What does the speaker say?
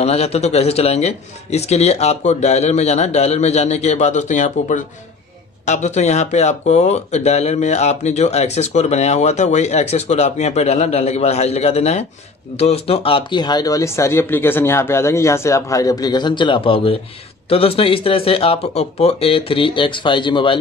चलाना चाहते हैं तो कैसे चलाएंगे। इसके लिए आपको डायलर में जाना है। डायलर में जाने के बाद दोस्तों यहाँ पर ऊपर आप दोस्तों यहाँ पे आपको डायलर में आपने जो एक्सेस कोड बनाया हुआ था वही एक्सेस कोड आपको यहाँ पे डालना। डालने के बाद हाइड लगा देना है। दोस्तों आपकी हाइड वाली सारी एप्लीकेशन यहाँ पे आ जाएंगी, यहाँ से आप हाइड एप्लीकेशन चला पाओगे। तो दोस्तों इस तरह से आप Oppo A3x 5G mobile.